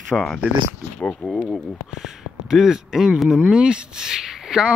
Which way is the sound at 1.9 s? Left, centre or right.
Centre.